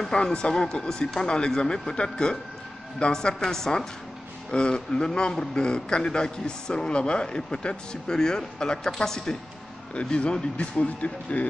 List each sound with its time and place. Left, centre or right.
0.1 s a man's voice: centre
9.9 s speech: left